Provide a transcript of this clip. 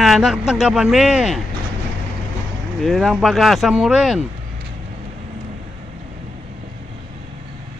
Anak, tanggapan me. Ilang pag-asa mu rin.